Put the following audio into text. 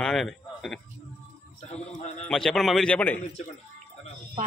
మా చెప్పండి, మా మీరు చెప్పండి.